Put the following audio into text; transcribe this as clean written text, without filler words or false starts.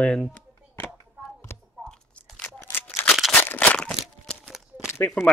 In. I think for my